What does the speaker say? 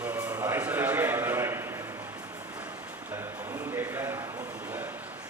Isolation. ஒன்றும் கேட்கல, நான் கொடுக்கல.